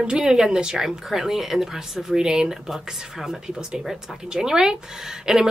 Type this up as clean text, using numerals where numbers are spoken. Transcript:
I'm doing it again this year. I'm currently in the process of reading books from People's Favorites back in January, and I'm